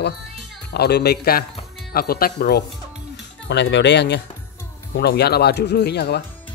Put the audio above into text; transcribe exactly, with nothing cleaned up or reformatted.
Audio Meca Acotec Pro. Con này thì mèo đen nha, cũng đồng giá là ba triệu rưỡi nha các bác.